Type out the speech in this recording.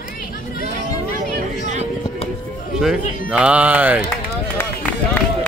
See? Nice.